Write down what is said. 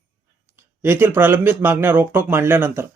येथील प्रलंबित मागण्या रोखठोक मांडल्यानंतर.